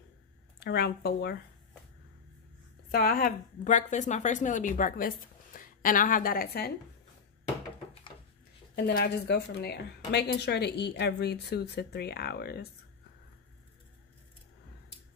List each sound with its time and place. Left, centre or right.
0.6 s a woman's voice: left
2.9 s a woman's voice: left
8.7 s speech: left